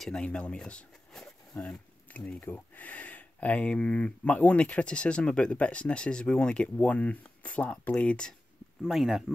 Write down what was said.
to 9 millimeters. There you go. My only criticism about the bits in this is we only get one flat blade. Minor.